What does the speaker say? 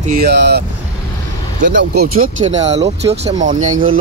Thì dẫn động cầu trước trên là lốp trước sẽ mòn nhanh hơn.